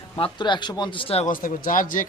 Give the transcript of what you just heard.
মাত্র 150 টাকা গজ থাকবে। যার যে